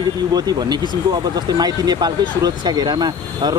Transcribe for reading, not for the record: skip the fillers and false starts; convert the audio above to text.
युवती भन्ने किसिमको अब जस्तै माइती नेपालकै सुरक्षा घेरामा।